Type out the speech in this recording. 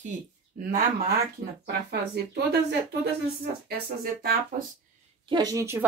Aqui na máquina para fazer todas essas etapas que a gente vai.